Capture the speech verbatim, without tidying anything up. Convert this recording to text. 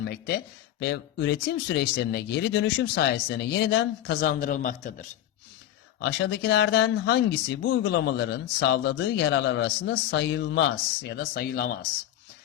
Ve üretim süreçlerine geri dönüşüm sayesinde yeniden kazandırılmaktadır. Aşağıdakilerden hangisi bu uygulamaların sağladığı yararlar arasında sayılmaz ya da sayılamaz?